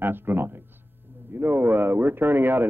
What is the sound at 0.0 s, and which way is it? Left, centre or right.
Speech, right.